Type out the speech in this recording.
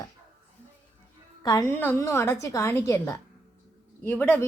കണ്ണൊന്നും അടച്ച് കാണിക്കണ്ട. ഇവിടെ.